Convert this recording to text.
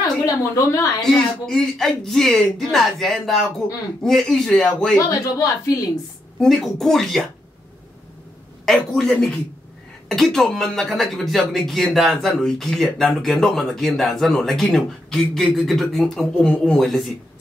Kũlya mũndũũme waendaa kũ? Aje, ndinasya aendaa kũ. Nye issue yakwa ĩ. Wewe toboa feelings. Nĩ kũkũlya. Ekũlya nĩkĩ? Kĩtomanya kana kĩveti kyaku nĩkĩendaa nza no ikilya, na ndũkenda ũmanya kĩendaa nza no, lakini ũmũelesye.